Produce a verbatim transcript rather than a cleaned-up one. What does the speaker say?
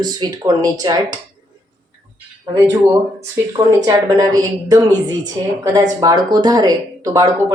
Sweet કોર્નની chaat. હવે જુઓ, sweet કોર્નની chaat બનાવવી એકદમ ઇઝી છે. કદાચ બાળકો ધારે તો બાળકો પણ.